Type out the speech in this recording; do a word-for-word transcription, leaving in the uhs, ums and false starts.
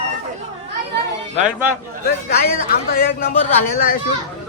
तर काही आमचा एक नंबर झालेला आहे शूट.